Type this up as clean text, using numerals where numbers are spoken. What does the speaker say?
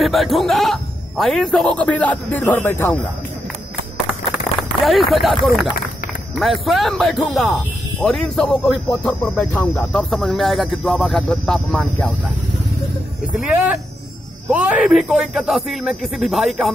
भी बैठूंगा और इन सबों को भी रात दिन भर बैठाऊंगा, यही सजा करूंगा। मैं स्वयं बैठूंगा और इन सबों को भी पत्थर पर बैठाऊंगा, तब समझ में आएगा कि द्वाबा का तापमान क्या होता है। इसलिए कोई भी कोई तहसील में किसी भी भाई का।